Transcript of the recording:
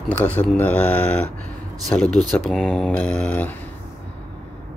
Nakasaludot sa pang.